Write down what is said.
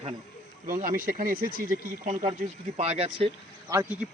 এবং আমি সেখানে এসেছি যে কী কী খনন কার্য কী কী পাওয়া গেছে আর কী কী।